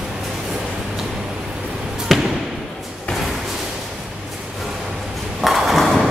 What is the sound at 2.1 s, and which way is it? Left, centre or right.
Basketball bounce, centre.